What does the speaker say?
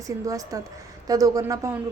सिंधू असतात. त्या दोघांना पाहून.